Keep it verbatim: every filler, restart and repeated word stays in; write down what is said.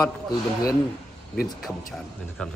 គឺប៊ុនហឿនមានសង្ឃឹមច្រើន។ មានសង្ឃឹម។